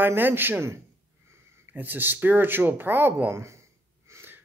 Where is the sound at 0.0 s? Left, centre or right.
Right.